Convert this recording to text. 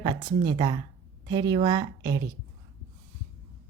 바칩니다. 테리와 에릭.